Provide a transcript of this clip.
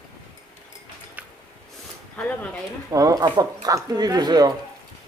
Halong na kayo na. 어, 아빠 깍두기 주세요.